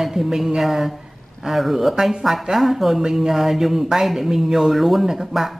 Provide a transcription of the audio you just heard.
Thì mình rửa tay sạch á, rồi mình dùng tay để mình nhồi luôn nè các bạn.